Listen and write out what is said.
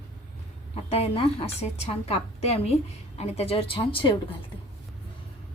आता आहे ना, असे छान कापते आम्ही आणि त्याच्यावर छान शेवट घालते.